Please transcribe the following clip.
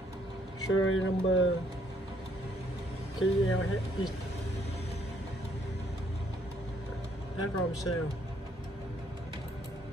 Serial number KLH from sale.